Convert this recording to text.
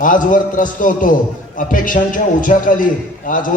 आजवर त्रस्त होतो अपेक्षांच्या ओझ्याखाली. आजवर.